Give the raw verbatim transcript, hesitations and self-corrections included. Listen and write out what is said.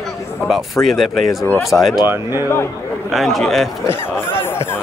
About three of their players are offside. One nil. Andrew F. Up.